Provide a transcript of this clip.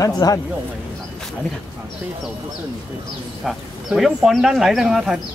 男子汉。用而已啦。啊，你看，啊，推手不是你会推。啊，我用 pondan 来的话，它。